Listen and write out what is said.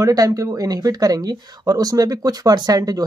थोड़े टाइम के वो इनहिबिट करेंगी और उसमें भी कुछ परसेंट जो